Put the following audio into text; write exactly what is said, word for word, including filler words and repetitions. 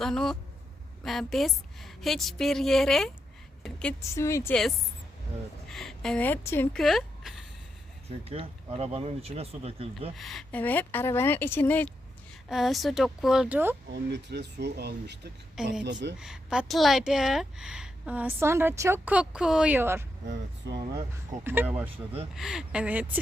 Sonu e, biz hiçbir yere gitmeyeceğiz. Evet. Evet, çünkü Çünkü arabanın içine su döküldü. Evet, arabanın içine e, su döküldü. on litre su almıştık. Evet. Patladı. Patladı. E, Sonra çok kokuyor. Evet, sonra kokmaya başladı. Evet.